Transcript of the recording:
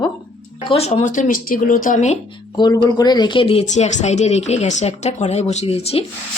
দেখো সমস্ত মিষ্টিগুলো তো আমি গোল গোল করে রেখে দিয়েছি, এক সাইডে রেখে গ্যাসে একটা কড়াই বসিয়ে দিয়েছি।